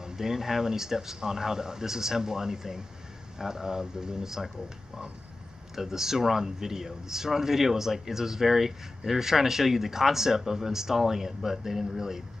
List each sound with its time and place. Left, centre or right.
0.0 s speech: centre
5.8 s speech: centre